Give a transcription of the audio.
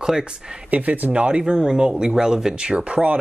Clicks if it's not even remotely relevant to your product.